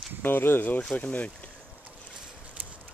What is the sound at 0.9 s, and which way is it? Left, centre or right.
Speech, left.